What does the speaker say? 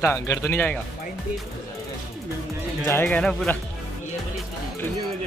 घर तो नहीं जाएगा? जाएगा ना पूरा।